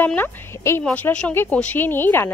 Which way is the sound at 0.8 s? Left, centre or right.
Centre.